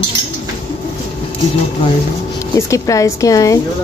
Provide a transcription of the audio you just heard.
इसकी प्राइस क्या है?